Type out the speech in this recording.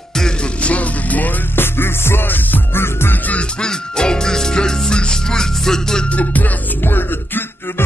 In the turning lane, insane. These BGs be on these KC streets. They think the best way to kick it.